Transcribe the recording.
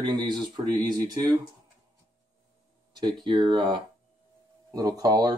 These is pretty easy too. Take your little collar.